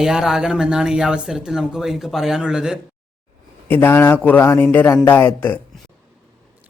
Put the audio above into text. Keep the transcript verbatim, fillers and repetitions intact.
തയ്യാറാകണമെന്നാണ് ഈ അവസരത്തിൽ നമുക്ക് എനിക്ക് പറയാനുള്ളത്. ഇതാണ് ആ ഖുർആനിന്റെ രണ്ടായത്ത്.